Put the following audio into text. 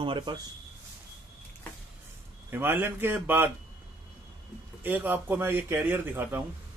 हमारे पास। हिमालयन के बाद एक आपको मैं ये कैरियर दिखाता हूं।